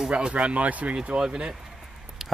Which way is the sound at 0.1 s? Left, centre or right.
Right.